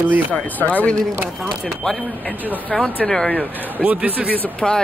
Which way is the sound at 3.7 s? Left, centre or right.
Right.